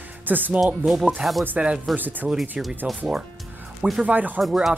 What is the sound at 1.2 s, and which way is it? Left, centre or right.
Speech, right.